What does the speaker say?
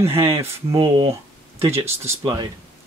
Have more digits displayed.